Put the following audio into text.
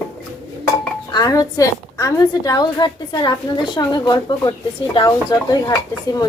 আর হচ্ছে আমি হচ্ছে ডাউল ঘাটতেছি আর আপনাদের সঙ্গে গল্প করতেছি। ডাউল যতই ঘাটতেছি মনে